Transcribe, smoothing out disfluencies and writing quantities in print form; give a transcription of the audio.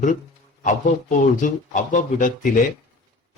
அவ்வப்பொழுது அவ்வவ்விடத்திலே.